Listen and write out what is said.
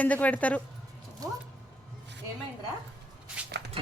ఎందుకు పెడతారు? ఏమైందిరా?